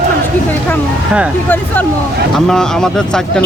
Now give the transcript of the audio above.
কি করে খামো, হ্যাঁ। কি করে চলবো? আমাদের চারটে।